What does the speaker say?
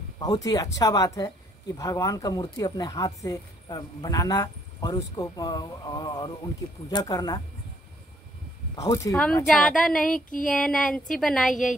बहुत ही अच्छा बात है कि भगवान का मूर्ति अपने हाथ से बनाना और उसको और उनकी पूजा करना बहुत ही हम ज्यादा नहीं किए हैं, नैन्सी बनाई है।